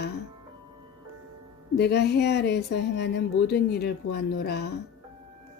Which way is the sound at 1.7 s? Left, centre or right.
Left.